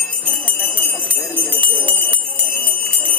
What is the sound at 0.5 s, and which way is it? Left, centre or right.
Jingle bell, left.